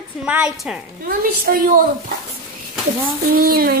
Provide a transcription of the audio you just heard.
It's my turn. Let me show you all the pups. It's me and my